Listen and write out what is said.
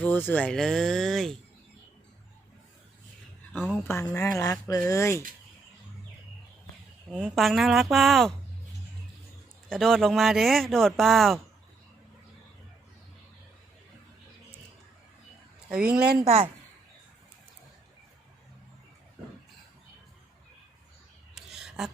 ฟูสวยเลย เอาปังน่ารักเลย ปังน่ารักเปล่า กระโดดลงมาเด้โดดเปล่า ไปวิ่งเล่นไป